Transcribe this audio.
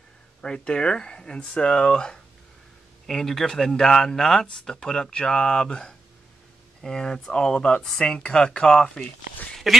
Right there. And so Andy Griffith and Don Knotts, the put-up job. And it's all about Sanka Coffee. If you